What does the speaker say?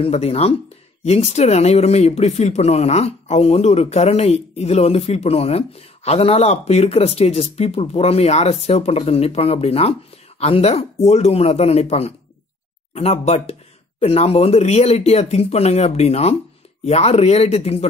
பார்த்தீங்கன்னா யங்ஸ்டர் அனைவருமே எப்படி ஃபீல் பண்ணுவாங்கன்னா, அவங்க வந்து ஒரு கருணை இதில் வந்து ஃபீல் பண்ணுவாங்க. அதனால் அப்போ இருக்கிற ஸ்டேஜஸ் பீப்புள் பூராமே யாரை சேவ் பண்ணுறதுன்னு நினைப்பாங்க அப்படின்னா அந்த ஓல்டு உமனை தான் நினைப்பாங்க. ஆனால் பட் நாம் வந்து ரியாலிட்டியாக திங்க் பண்ணுங்க அப்படின்னா, யார் ரியாலிட்டி திங்க்